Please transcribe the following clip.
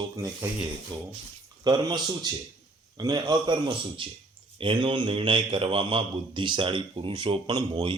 શ્લોકને કહીએ તો કર્મ શું છે અને અકર્મ શું છે એનો નિર્ણય કરવામાં બુદ્ધિશાળી પુરુષો પણ મોહિત.